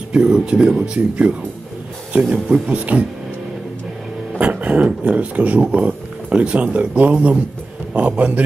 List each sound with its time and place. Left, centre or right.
0.1 s speech: centre
0.9 s speech: right
2.3 s speech: centre
2.7 s speech: right
4.4 s speech: right